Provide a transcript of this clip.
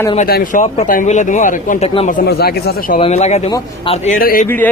মধ্যে আমি সব কথা আমি বলে দেবো, আর কন্ট্যাক্ট নাম্বার টাম্বার যা কিছু আছে সব আমি লাগাই দেবো। আর এটার এই ভিডিও।